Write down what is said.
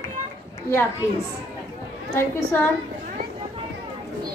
या please. Thank you sir.